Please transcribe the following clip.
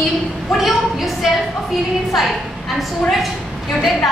What you yourself are feeling inside. And Suraj, you did that.